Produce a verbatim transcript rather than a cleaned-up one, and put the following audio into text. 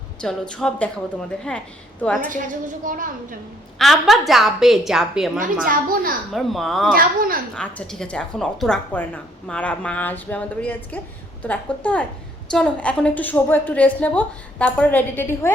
চলো সব দেখাবো তোমাদের। হ্যাঁ, তো আজকে সাজুগুজু করো, আমি যাবো। আবার যাবে যাবে আমার মা। আমি যাবো না। আমার মা। যাবো না আমি। আচ্ছা ঠিক আছে, এখন অত রাগ করে না, মারা মা আসবে আমাদের বাড়ি আজকে, অত রাগ করতে হয়? চলো এখন একটু শোবো, একটু রেস্ট নেবো, তারপরে রেডি টেডি হয়ে।